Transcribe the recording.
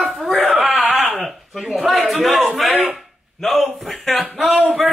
For real. So you want play too much, man? No, fam. No, bro.